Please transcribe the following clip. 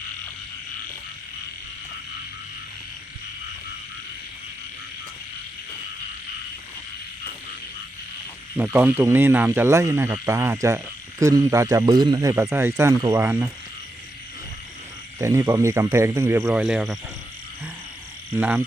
เมื่อก่อนตรงนี้น้ำจะไหลนะครับปลาจะขึ้นปลาจะบื้นอะไรภาษาอีสานเขาว่านะ แต่นี่พอมีกำแพงตั้งเรียบร้อยแล้วครับ น้ำ